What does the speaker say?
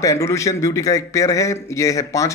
एंडोलूशियन beauty का एक pair है, ये है 5।